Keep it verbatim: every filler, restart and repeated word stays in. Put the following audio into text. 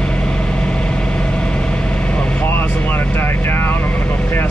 I'll pause and let it die down. I'm gonna go past.